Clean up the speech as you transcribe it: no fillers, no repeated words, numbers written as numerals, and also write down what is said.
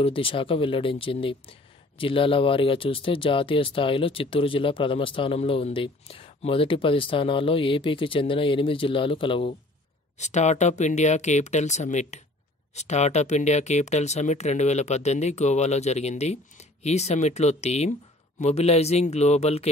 అభివృద్ధి శాఖ వెల్లడించింది. జిల్లాల వారీగా చూస్తే జాతీయ స్థాయిలో చిత్తూరు జిల్లా ప్రథమ స్థానంలో ఉంది. మొదటి 10 స్థానాల్లో ఏపీకి చెందిన 8 జిల్లాలు కలవు. Startup India Capital Summit. Startup India Capital Summit 2018 గోవాలో జరిగింది. ఈ సమ్మిట్లో theme mobilising global.